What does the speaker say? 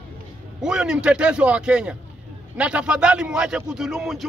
Huyu ni mtetezi wa Wakenya, na tafadhali muache kudhulumu.